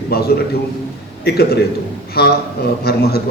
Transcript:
बाजूला ठेवून एकत्र येतो. हा फार महत्त्वाचा.